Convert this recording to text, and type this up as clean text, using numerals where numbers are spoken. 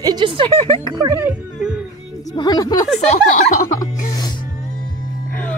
It just started recording. It's part of the song.